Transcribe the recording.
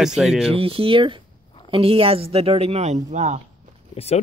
Yes, I do. Here, and he has the dirty mind. Wow. So.